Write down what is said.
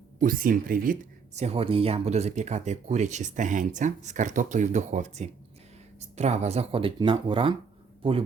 Усім привіт! Сьогодні я буду запікати курячі стегенця з картоплею в духовці. Страва заходить на ура.